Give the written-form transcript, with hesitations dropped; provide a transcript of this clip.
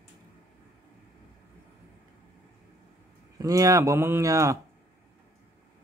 순이야, 뭐 먹냐?